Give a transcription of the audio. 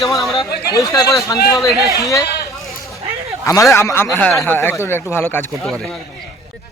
যেমন আমরা পরিষ্কার করে শান্তিভাবে এখানে শুয়ে আমাদের হ্যাঁ, একটু একটু ভালো কাজ করতে পারে।